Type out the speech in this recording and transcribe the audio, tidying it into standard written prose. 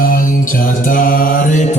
Cattāri.